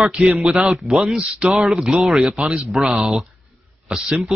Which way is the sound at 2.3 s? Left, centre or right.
Right.